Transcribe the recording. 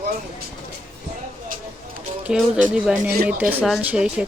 কেউ যদি বানিয়ে নিতে চান সেই ক্ষেত্রে।